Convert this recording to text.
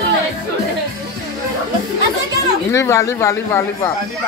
Leave her, leave her, leave her, leave her.